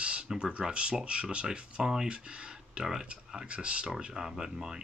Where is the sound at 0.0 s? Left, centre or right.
Right.